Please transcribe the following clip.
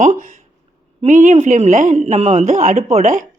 medium ஃப்ளேமில் நம்ம வந்து அடுப்போட